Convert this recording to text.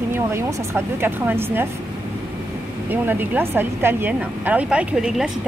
Mis en rayon, ça sera 2,99 €. Et on a des glaces à l'italienne. Alors il paraît que les glaces